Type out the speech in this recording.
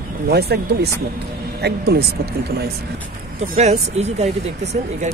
Noise একদম smooth, একদম smooth কিন্তু নয়েজ। তো ফ্রেন্ডস, এই যে গাড়িটি দেখতেছেন, এই গাড়ি।